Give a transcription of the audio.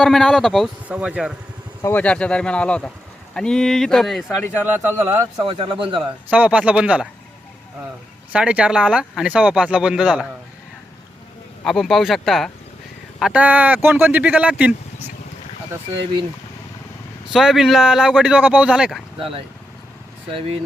दरम्यान आला होता पाऊस? 4:15. 4:15च्या दरम्यान आला होता आणि इथं नाही, 4:30ला चालू झाला, 4:15ला बंद झाला. 5:15ला बंद झाला. हा. 4:30ला आला आणि 5:15ला बंद झाला. हा. आपण पाहू शकता. आता कोणकोणती पिकं लागतील? आता सोयाबीन. सोयाबीनला लागवडी दोघा पाऊस झालाय का? झालाय सोयाबीन.